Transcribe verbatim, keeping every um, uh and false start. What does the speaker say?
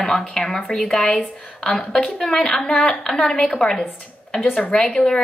On camera for you guys. Um, but keep in mind, I'm not, I'm not a makeup artist. I'm just a regular